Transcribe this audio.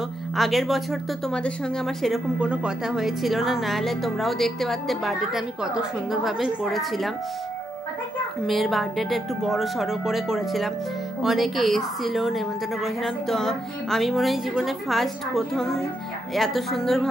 আগের বছর তো তোমাদের সঙ্গে আমার সেরকম কোনো কথা হয়েছিল না, নাহলে তোমরাও দেখতে পারতে বার্থডেটা আমি কত সুন্দরভাবে করেছিলাম। মেয়ের বার্থডেটা একটু বড় সড়ো করে করেছিলাম, অনেকে এসেছিলো, নেমন্তন্ন করেছিলাম। তো আমি মনে হয় জীবনে ফার্স্ট প্রথম এত সুন্দরভাবে।